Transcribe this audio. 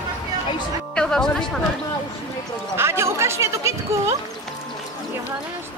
Ale Viktor má už jiný program. Áďo, ukaž mě tu kytku.